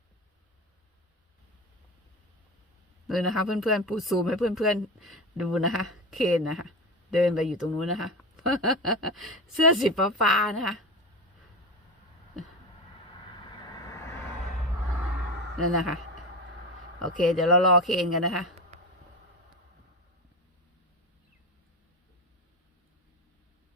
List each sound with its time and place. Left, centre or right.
3.1 s speech: centre
13.1 s vehicle: left
17.0 s speech: centre